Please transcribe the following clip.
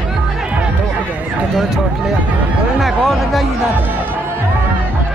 तो के थोड़े छोट ले। ना, कौन लगा ये ना।